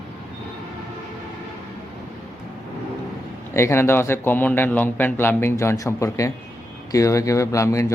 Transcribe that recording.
এখানে দেওয়া আছে common and long pan plumbing joint সম্পর্কে, কীভাবে কীভাবে প্লাম্বিং।